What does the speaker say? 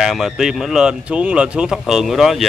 Mà tim nó lên xuống thất thường rồi đó.